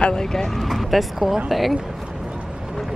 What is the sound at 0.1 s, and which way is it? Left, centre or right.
Speech, left.